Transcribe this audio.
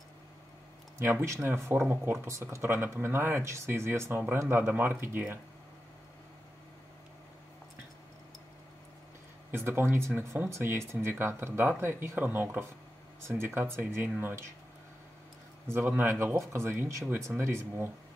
Необычная форма корпуса, которая напоминает часы известного бренда Audemars Piguet. Из дополнительных функций есть индикатор даты и хронограф с индикацией день-ночь. Заводная головка завинчивается на резьбу.